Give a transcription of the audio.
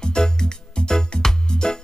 (no speech)